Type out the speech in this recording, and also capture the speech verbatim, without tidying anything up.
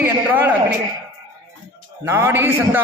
என்றால் அக்னி. நாடி சந்தா.